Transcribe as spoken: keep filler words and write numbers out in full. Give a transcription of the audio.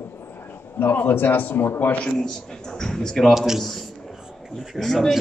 Enough, let's ask some more questions. Let's get off this, this subject.